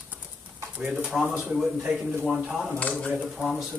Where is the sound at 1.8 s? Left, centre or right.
Centre.